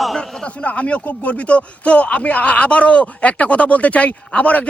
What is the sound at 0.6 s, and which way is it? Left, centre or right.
A man's voice, left.